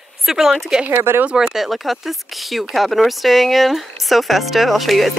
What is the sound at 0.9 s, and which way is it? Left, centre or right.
Speech, right.